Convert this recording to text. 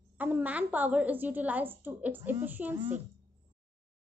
And the manpower is utilized to its efficiency.